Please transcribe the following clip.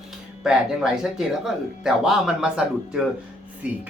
8 ยังไหลชัดเจนแล้วก็แต่ว่ามันมาสะดุดเจอ 4